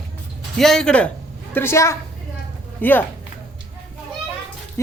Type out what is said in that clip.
या इकडं त्रिशा, या.